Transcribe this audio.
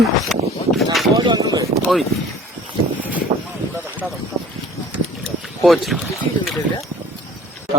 ஓய் போச்சு.